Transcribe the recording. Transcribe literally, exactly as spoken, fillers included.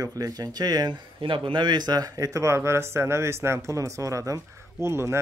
Yo'q lekin. Keyin yana bu navesa e'tibor berasizlar, navesdan pulini so'radim. Ulli.